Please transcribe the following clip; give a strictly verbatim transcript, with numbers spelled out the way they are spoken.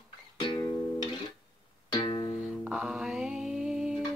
I.